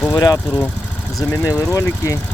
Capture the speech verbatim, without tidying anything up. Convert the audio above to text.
По варіатору замінили ролики.